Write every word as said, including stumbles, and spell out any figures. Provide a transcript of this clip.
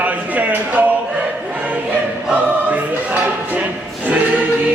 Dajcie do Betlejem, pośpieszajcie.